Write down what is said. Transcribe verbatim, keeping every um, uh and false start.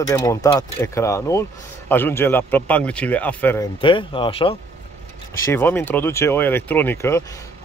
Demontat ecranul, ajungem la panglicile aferente, așa, și vom introduce o electronică.